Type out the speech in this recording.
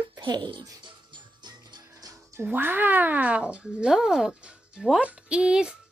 Page. Wow, look, what is